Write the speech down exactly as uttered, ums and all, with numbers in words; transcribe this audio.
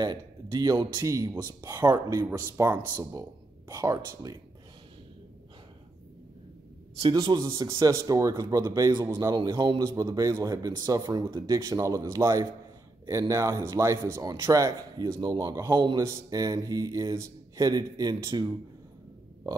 That D O T was partly responsible. Partly. See, this was a success story 'cause Brother Basil was not only homeless, Brother Basil had been suffering with addiction all of his life, and now his life is on track. He is no longer homeless, and he is headed into